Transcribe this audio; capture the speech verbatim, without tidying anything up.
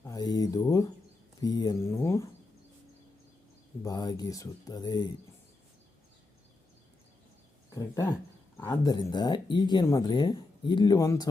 ಐದು ಪಿಯನ್ನು ಭಾಗಿಸುತ್ತದೆ, ಕರೆಕ್ಟಾ? ಆದ್ದರಿಂದ ಈಗೇನು ಮಾಡ್ರಿ, ಇಲ್ಲಿ ಒಂದು.